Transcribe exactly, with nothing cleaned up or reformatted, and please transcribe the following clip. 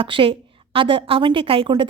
പക്ഷേ അത് അവന്റെ കൈകൊണ്ട്.